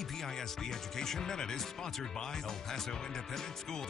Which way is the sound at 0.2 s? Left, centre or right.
Centre.